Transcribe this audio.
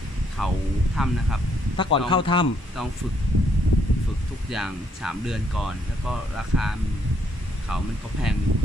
เขาถ้ำนะครับ ถ้าก่อนเข้าถ้ำ ต้องฝึกทุกอย่าง3 เดือนก่อน แล้วก็ราคา เขามันก็แพงอยู่.